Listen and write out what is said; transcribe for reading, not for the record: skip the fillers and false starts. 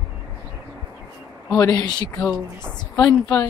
Oh, there she goes. Fun, fun.